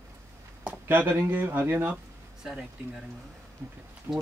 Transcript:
क्या करेंगे आर्यन आप? सर एक्टिंग करेंगे। ओके।